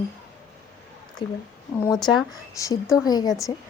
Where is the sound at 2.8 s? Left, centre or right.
Centre.